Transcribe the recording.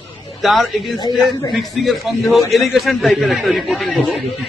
তার এগেনস্টে ফিক্সিং এর সন্দেহ, এলিগেশন টাইপের একটা রিপোর্টিং হলো।